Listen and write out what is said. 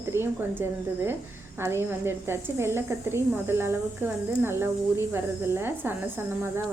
கத்திரியும் கொஞ்சம் இருந்தது, அதையும் வந்து எடுத்தாச்சு. வெள்ளை கத்திரி முதல் அளவுக்கு வந்து நல்லா ஊறி வர்றதில்ல, சன்ன சன்னமாக தான்.